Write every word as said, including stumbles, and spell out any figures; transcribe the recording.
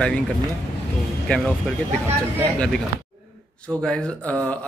Driving करनी है, तो कैमरा ऑफ करके दिखा चलते हैं, घर दिखा। So guys.